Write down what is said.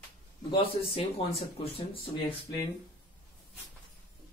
Because it's same concept question, so we explain.